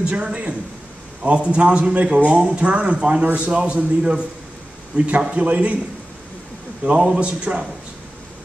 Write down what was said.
Journey, and oftentimes we make a wrong turn and find ourselves in need of recalculating. But all of us are travelers.